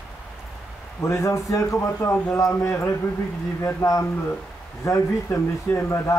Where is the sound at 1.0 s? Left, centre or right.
Left.